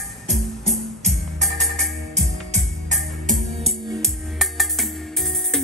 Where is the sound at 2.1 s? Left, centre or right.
Right.